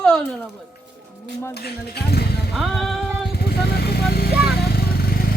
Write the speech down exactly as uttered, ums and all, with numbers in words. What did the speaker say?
Ah, ibu sana tu balik.